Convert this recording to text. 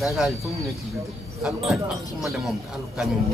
Baye Fall yi foog ñu nekk ci biir dëkk bi. Àllu kaañ fu ma dem moom, àllu kaañ moom.